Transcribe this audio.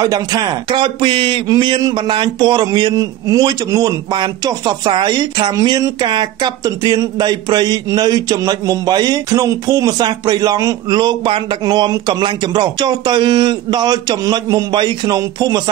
ឲ្យដឹងថា ក្រោយពីមានបណ្ដាញព័ត៌មានមួយចំនួនបានចុះផ្សព្វផ្សាយថាមានការកាប់ទន្ទ្រានដីព្រៃនៅចំណុចមុំ3ក្នុងភូមិសាស្ត្រព្រៃឡង់ លោកបានដឹកនាំកម្លាំងចម្រុះចុះទៅដល់ចំណុចមុំ3ក្នុងភូមិសា